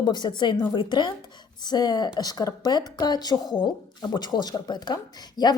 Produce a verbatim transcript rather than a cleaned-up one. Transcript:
Сподобався цей новий тренд. Це шкарпетка чохол або чохол-шкарпетка. Я